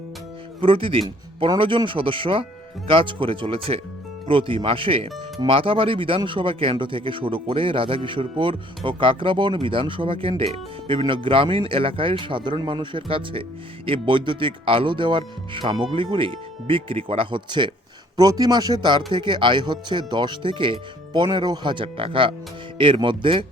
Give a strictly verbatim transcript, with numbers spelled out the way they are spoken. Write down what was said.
প্রতিদিন পনেরো জন সদস্য কাজ করে চলেছে। প্রতি মাসে মাতাবাড়ি বিধানসভা কেন্দ্র থেকে শুরু করে রাধাকিশোরপুর ও কাকড়াবন বিধানসভা কেন্দ্রে বিভিন্ন গ্রামীণ এলাকায় সাধারণ মানুষের কাছে এই বৈদ্যুতিক আলো দেওয়ার সামগ্রীগুলি বিক্রি করা হচ্ছে। প্রতি মাসে তার থেকে আয় হচ্ছে দশ থেকে পনেরো হাজার টাকা। এর মধ্যে।